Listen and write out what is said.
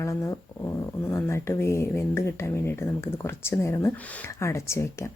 ഒന്ന് നന്നായിട്ട് വെന്ത് കിട്ടാൻ വേണ്ടിയിട്ട് നമുക്കിത് കുറച്ച് നേരം ഒന്ന് അടച്ച് വെക്കാം.